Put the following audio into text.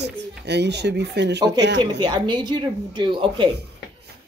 And you should be finished with that Okay, Timothy, I need you to do, okay.